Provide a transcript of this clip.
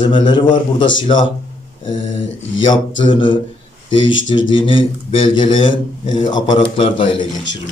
Malzemeleri var. Burada silah yaptığını, değiştirdiğini belgeleyen aparatlar da ele geçirildi.